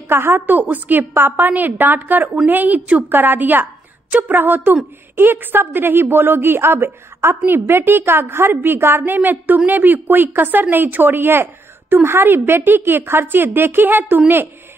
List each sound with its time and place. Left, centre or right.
0.1 s a woman's voice: right